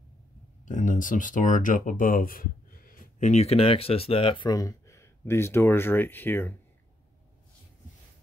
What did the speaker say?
And then some storage up above. And you can access that from these doors right here.